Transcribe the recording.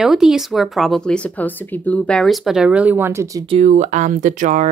I know these were probably supposed to be blueberries, but I really wanted to do the jar.